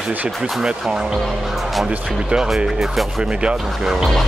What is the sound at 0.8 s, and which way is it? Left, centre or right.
Speech, centre.